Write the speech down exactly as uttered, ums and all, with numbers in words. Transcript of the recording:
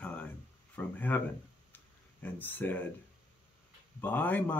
Time from heaven and said, Buy my